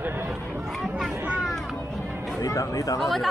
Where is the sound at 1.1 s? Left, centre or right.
Right.